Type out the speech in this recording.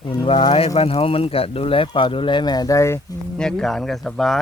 วุ่นวาย บ้านเฮามันก็ดูแลป้อดูแลแม่ได้ เยียะก๋านก็สบา